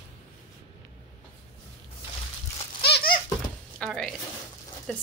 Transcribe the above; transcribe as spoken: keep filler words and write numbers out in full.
All right.